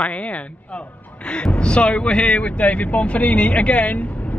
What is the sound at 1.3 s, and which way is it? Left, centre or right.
Speech, left.